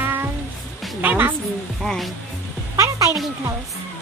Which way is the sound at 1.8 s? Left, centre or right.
Centre.